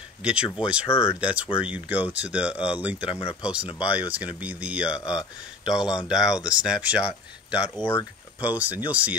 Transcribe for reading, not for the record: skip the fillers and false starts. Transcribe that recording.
Get your voice heard. That's where you'd go to the link that I'm going to post in the bio. It's going to be the Dogelon DAO, the snapshot.org post, and you'll see